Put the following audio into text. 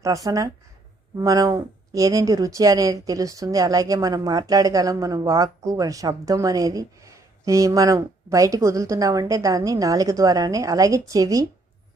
రసన, మనం ఏదేంటి రుచి అనేది తెలుస్తుంది. అలాగే మనం మాట్లాడగలం, మనం వాక్కు, మన శబ్దం అనేది మనం బయటికి వదులుతున్నామంటే దాన్ని నాలుక ద్వారానే. అలాగే చెవి.